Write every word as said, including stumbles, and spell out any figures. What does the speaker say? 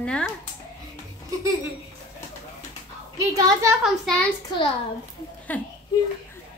No? We got that from Sam's Club.